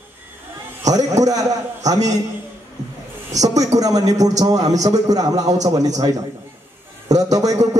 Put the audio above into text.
हरेक कुरा हामी सबै कुरामा निपुण छौँ, हामी सबै कुरा हामीलाई आउँछ भन्ने छैन। र तपाईँको।